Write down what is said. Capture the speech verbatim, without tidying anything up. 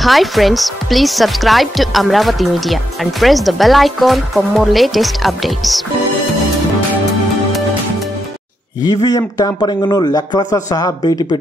Hi friends, please subscribe to Amaravathi Media and press the bell icon for more latest updates. E V M ట్యాంపరింగ్ను లెక్కలతో సహా బయటపెట్టారు.